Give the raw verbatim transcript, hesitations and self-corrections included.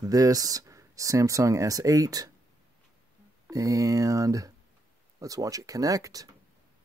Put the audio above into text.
This Samsung S eight, and let's watch it connect.